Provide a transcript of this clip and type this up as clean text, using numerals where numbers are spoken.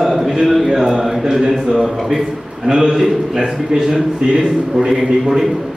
Regional intelligence topics: analogy, classification, series, coding and decoding.